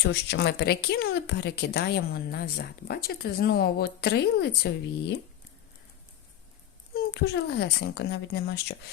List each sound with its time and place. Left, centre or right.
0.0 s speech: left
6.9 s speech: left